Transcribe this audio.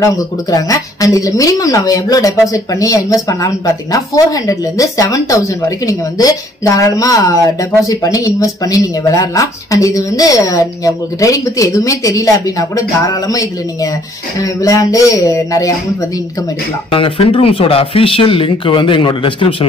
அவங்க கொடுக்குறாங்க. அண்ட் இதுல மினிமம் நம்ம எவ்வளவு டெபாசிட் பண்ணி இன்வெஸ்ட் பண்ணலாம்னு பாத்தீங்கன்னா 400ல இருந்து 7000 வரைக்கும் நீங்க வந்து தாராளமா டெபாசிட் பண்ணி இன்வெஸ்ட் பண்ணி நீங்க விளையாடலாம். அண்ட் இது வந்து நீங்க உங்களுக்கு ட்ரேடிங் பத்தி எதுவுமே தெரியல அப்படின்னா கூட தாராளமா இதுல நீங்க விளையாண்டு நிறைய அமௌண்ட் வந்து இன்கம் எடுக்கலாம். நாங்க ஃபின்ரூம்ஸோட அஃபிஷியல் லிங்க் வந்து எங்களோட டிஸ்கிரிப்ஷன்ல.